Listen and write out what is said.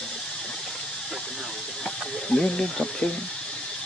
លឿនលឿនចាប់ជើង។